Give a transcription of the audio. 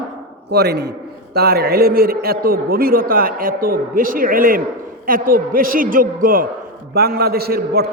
করেনি। তার এলেমের এত গভীরতা, এত বেশি এলেম, এত বেশি যোগ্য, বাংলাদেশের।